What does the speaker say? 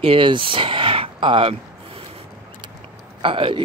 Is